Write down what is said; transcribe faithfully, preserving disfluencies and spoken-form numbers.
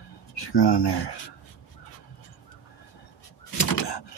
Screw on there.